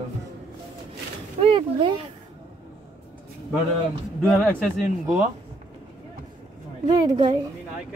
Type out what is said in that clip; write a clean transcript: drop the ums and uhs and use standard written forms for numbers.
Wait, wait. But do you have access in Goa? Wait, guys.